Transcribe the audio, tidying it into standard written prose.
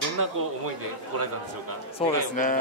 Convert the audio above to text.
どんな思いで来られたんでしょうか。そうですね。